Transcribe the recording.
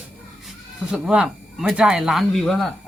รู้สึกว่าไม่ได้ล้านวิวแล้วล่ะ